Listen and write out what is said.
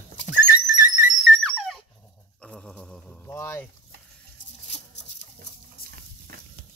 Good boy.